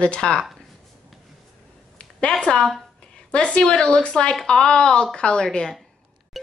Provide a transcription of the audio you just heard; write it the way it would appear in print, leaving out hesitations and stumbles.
The top. That's all. Let's see what it looks like all colored in.